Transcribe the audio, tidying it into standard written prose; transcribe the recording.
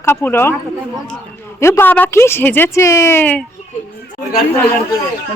কাপুরো। এ বাবা কি সেজেছে।